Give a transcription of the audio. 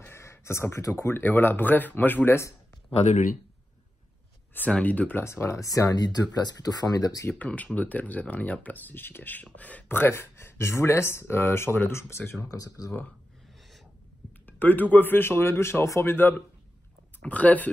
Ça sera plutôt cool. Et voilà, bref, moi je vous laisse. Regardez le lit. C'est un lit de place, voilà. C'est un lit de place plutôt formidable parce qu'il y a plein de chambres d'hôtel. Vous avez un lit à place, c'est giga chiant. Bref, je vous laisse. Je sors de la douche en plus actuellement, comme ça peut se voir. Pas du tout coiffé, je sors de la douche, c'est vraiment formidable. Bref,